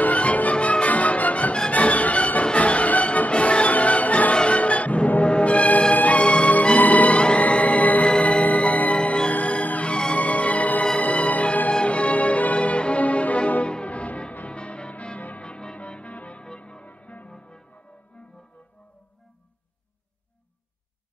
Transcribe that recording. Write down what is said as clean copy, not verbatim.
(no speech)